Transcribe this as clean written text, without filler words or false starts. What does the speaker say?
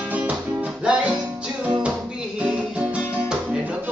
Like to be.